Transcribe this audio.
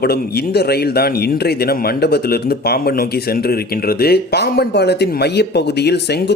இந்த ரயில் தான் இன்றைய தினம் மண்டபத்திலிருந்து பாம்பன் நோக்கி சென்று இருக்கின்றது. பாம்பன் பாலத்தின் மையப்பகுதியில் செங்குத்து